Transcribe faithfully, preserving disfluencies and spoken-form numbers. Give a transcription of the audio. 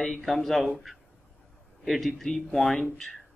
Comes out eighty-three point.